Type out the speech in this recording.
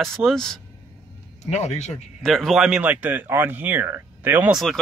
Teslas? No, these are... Well, I mean, like the on here. They almost look